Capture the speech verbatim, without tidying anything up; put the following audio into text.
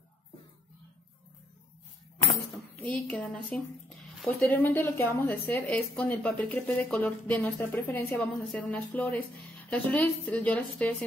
Listo, y quedan así. Posteriormente lo que vamos a hacer es con el papel crepé de color de nuestra preferencia vamos a hacer unas flores. Las flores yo las estoy haciendo.